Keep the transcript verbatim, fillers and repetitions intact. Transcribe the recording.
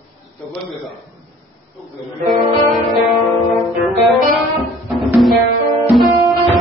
Ta Gombe ka.